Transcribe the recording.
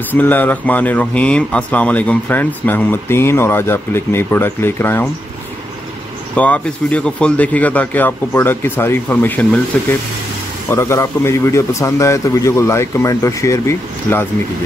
बिस्मिल्लाहिर्रहमानिर्रहीम। अस्सलाम वालेकुम फ्रेंड्स, मैं हूं मतीन और आज आपके लिए एक नई प्रोडक्ट लेकर आया हूं। तो आप इस वीडियो को फुल देखिएगा ताकि आपको प्रोडक्ट की सारी इन्फॉर्मेशन मिल सके। और अगर आपको मेरी वीडियो पसंद आए तो वीडियो को लाइक, कमेंट और शेयर भी लाजमी कीजिए।